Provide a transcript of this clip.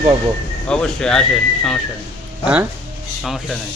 পারবো? অবশ্যই আসেন, সমস্যা নেই। হ্যাঁ, সমস্যা নেই।